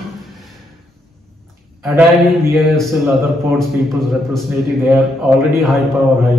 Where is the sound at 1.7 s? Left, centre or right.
Centre.